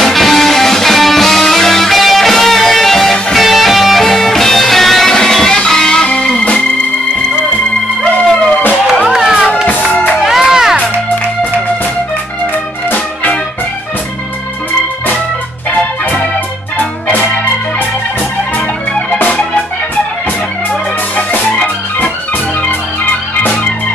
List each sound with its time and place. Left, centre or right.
0.0 s music: centre; by 6.6 s left
9.1 s run: centre
9.7 s music: left
10.2 s music: centre
12.9 s music: left
15.7 s organ: left